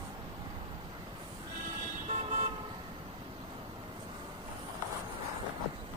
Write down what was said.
(no speech)